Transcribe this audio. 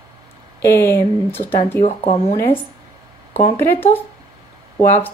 Sustantivos comunes concretos o